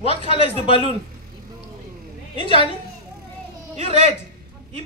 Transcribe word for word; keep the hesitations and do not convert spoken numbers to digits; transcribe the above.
What color is the balloon? Injani? I-red.